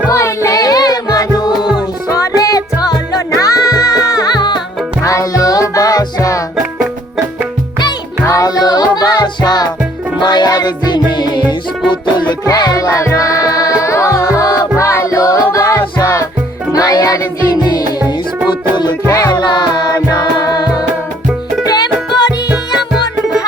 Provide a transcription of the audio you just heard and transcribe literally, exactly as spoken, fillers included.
হইলে মানুষ করে চলো না। ভালোবাসা, এই ভালোবাসা মায়ার জিনিস, পুতুল খেলা না। ভালোবাসা মায়ার জিনিস, পুতুল খেলা না। প্রেম করিয়া মন।